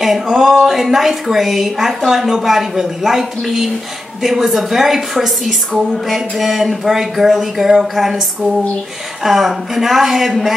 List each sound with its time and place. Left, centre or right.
0.0 s a woman's voice: centre
9.2 s a woman's voice: centre